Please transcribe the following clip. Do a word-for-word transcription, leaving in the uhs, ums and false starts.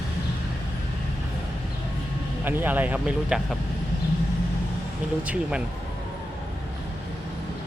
อันนี้อะไรครับไม่รู้จักครับ ไม่รู้ชื่อมัน